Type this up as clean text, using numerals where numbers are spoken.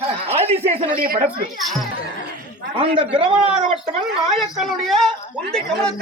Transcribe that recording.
ஆதிசேஷனுடைய படப்பு. அந்த பிரமனாகப்பட்டவன் நாயக்கனுடைய உந்தி கமலத்தில்.